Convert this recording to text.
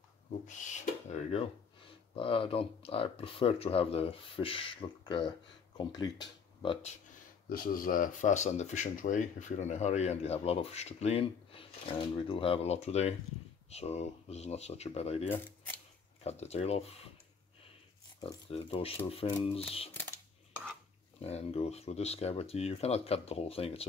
Oops, there you go. But I prefer to have the fish look complete, but this is a fast and efficient way if you're in a hurry and you have a lot of fish to clean, and we do have a lot today, so this is not such a bad idea. Cut the tail off, cut the dorsal fins, and go through this cavity. You cannot cut the whole thing, it's a